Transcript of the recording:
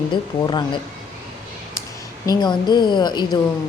வந்து போடுறாங்க. நீங்கள் வந்து இது.